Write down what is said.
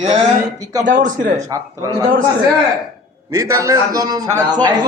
কি কাম কিটা করছিস রে? কিটা করছিস রে? নিতালে জনম।